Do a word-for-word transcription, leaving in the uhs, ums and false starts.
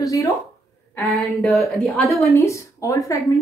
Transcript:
to zero, and uh, the other one is all fragments.